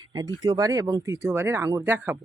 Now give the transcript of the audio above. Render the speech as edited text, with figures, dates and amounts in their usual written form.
দ্বিতীয়বারে এবং তৃতীয়বারের আঙুর দেখাবো।